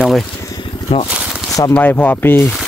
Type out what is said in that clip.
ນ້ອງເອີຍເນາະ ຊຳໄວ້ ເພາະວ່າປີ